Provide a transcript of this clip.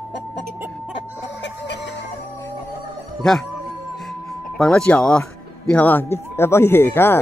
你看，绑了脚啊，你看嘛，你要绑叶杆。